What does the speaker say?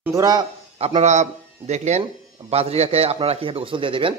বন্ধুরা, আপনারা দেখলেন বাজরিগাকে আপনারা কীভাবে গোসল দিয়ে দেবেন।